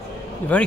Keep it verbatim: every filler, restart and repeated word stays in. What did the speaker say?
You're very